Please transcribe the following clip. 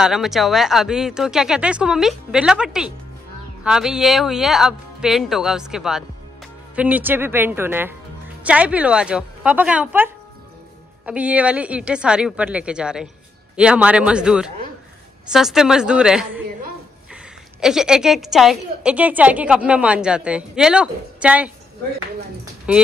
सारा मचा हुआ है अभी तो। क्या कहते हैं इसको मम्मी, बिरला पट्टी? हाँ अभी ये हुई है, अब पेंट होगा उसके बाद, फिर नीचे भी पेंट होना है। चाय पी लो, आ जाओ। पापा कहाँ हैं ऊपर? अभी ये वाली ईंटें सारी ऊपर लेके जा रहे हैं। ये हमारे मजदूर, सस्ते मजदूर है। एक एक चाय के कप में मान जाते हैं। ये लो चाय। ये।